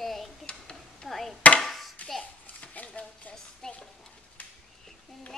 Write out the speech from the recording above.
By sticks and those are sticks.